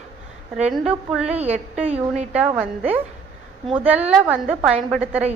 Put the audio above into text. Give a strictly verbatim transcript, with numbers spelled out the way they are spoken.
ரெண்டு புள்ளி எட்டு யூனிட்டாக வந்து முதல்ல வந்து பயன்படுத்துகிற.